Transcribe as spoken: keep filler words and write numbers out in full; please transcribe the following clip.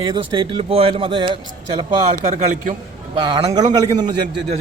ഏത് സ്റ്റേറ്റിൽ പോയാലും അത് ചിലപ്പോൾ ആൾക്കാർ കളിക്കും. ഇപ്പം ആണുങ്ങളും കളിക്കുന്നുണ്ട്.